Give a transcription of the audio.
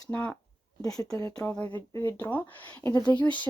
На 10-літрове відро і додаю ще.